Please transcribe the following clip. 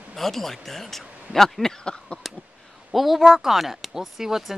I'd like that. I know. Well, we'll work on it. We'll see what's in.